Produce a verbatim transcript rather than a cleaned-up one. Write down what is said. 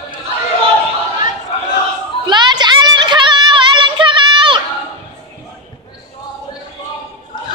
Flood, Ellen, come out! Ellen, come out!